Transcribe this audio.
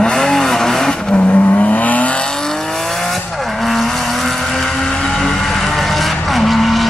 (no speech)